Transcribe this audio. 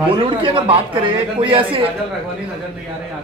बॉलीवुड की अगर बात करें, कोई ऐसे काजल राघवानी नजर नहीं आ रहे।